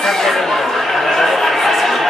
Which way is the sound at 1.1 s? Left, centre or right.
Centre.